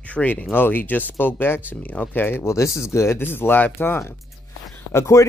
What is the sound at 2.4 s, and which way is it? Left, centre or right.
Speech, left.